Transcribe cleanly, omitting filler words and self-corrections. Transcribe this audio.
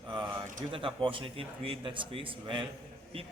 give that opportunity and create that space where people.